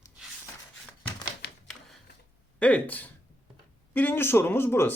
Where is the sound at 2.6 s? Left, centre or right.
Centre.